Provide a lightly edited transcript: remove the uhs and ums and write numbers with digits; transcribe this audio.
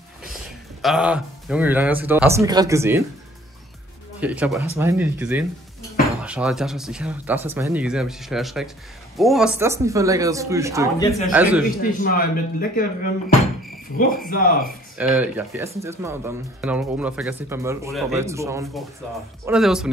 Ah, Junge, wie lange hat das gedauert? Hast du mich gerade gesehen? Ich glaube, hast du mein Handy nicht gesehen? Oh, schade, ich dachte, hast mein Handy gesehen, habe ich dich schnell erschreckt. Oh, was ist das denn für ein leckeres Frühstück? Und jetzt erschrecke ich dich mal mit leckerem Fruchtsaft. Ja, wir essen es erstmal und dann genau noch oben, da vergesst nicht beim Merch vorbeizuschauen. Fruchtsaft. Und dann sehen wir uns beim